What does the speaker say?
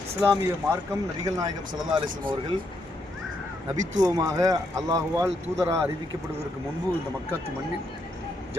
இஸ்லாமிய மார்க்கம் நபிகள் நாயகம் ஸல்லல்லாஹு அலைஹி வஸல்லம் அவர்கள் நபித்துவமாக அல்லாஹுவால் தூதராக அறிவிக்கப்படுவதற்கு முன்பு இந்த மக்கத்து மண்ணில்.